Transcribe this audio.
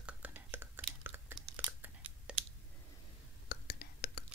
Coconut, coconut, coconut, coconut. Coconut.